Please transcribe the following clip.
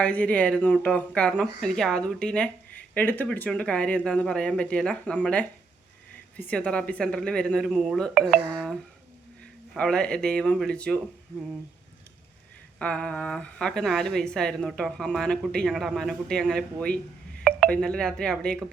സാഹചര്യമായിരുന്നു കേട്ടോ. കാരണം എനിക്ക് ആദൂട്ടീനെ എടുത്തു പിടിച്ചുകൊണ്ട് കാര്യം എന്താണെന്ന് പറയാൻ പറ്റിയില്ല. നമ്മുടെ ഫിസിയോതെറാപ്പി സെൻറ്ററിൽ വരുന്നൊരു മോള്, അവളെ ദൈവം വിളിച്ചു. ആൾക്ക് 4 വയസ്സായിരുന്നു കേട്ടോ. അമ്മാനക്കുട്ടി, ഞങ്ങളുടെ അമ്മാനക്കുട്ടി അങ്ങനെ പോയി. അപ്പോൾ ഇന്നലെ രാത്രി അവിടെയൊക്കെ.